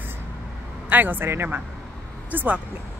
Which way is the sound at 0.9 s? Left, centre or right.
Right.